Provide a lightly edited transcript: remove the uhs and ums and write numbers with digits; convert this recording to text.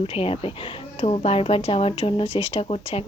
উঠে যাবে। তো বারবার যাওয়ার জন্য চেষ্টা করছে।